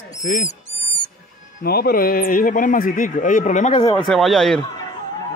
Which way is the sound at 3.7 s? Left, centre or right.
Centre.